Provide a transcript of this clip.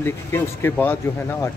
लिख के उसके बाद जो है ना।